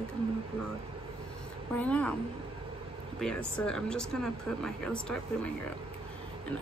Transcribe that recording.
I'm gonna vlog right now. But yeah, so I'm just gonna put my hair, let's start putting my hair up. And